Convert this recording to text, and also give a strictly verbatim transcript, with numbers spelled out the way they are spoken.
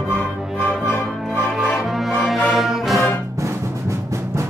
(no speech)